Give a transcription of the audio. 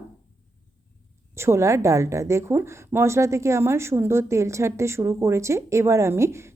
ছোলার ডালটা। দেখুন, মশলা থেকে আমার সুন্দর তেল ছাড়তে শুরু করেছে। এবার আমি